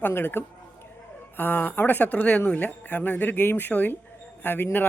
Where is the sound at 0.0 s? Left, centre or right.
Left.